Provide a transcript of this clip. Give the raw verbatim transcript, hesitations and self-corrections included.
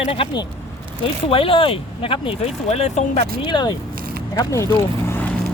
นะครับนี่ สวยๆเลยนะครับนี่สวยๆเลยทรงแบบนี้เลยนะครับนี่ดู